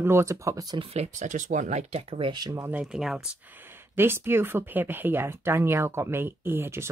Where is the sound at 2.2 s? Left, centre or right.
Right.